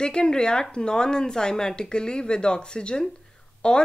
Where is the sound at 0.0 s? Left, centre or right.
Left.